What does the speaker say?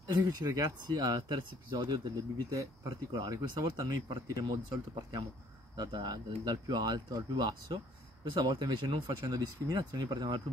Ed eccoci ragazzi al terzo episodio delle bibite particolari. Questa volta noi partiremo, di solito partiamo dal più alto al più basso. Questa volta invece, non facendo discriminazioni, partiamo dal più